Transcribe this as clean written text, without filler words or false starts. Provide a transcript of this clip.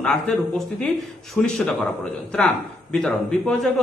নার্সদের উপস্থিতি সুনিশ্চিত করা প্রয়োজন। ত্রাণ বিতরণ। বিপর্যয়।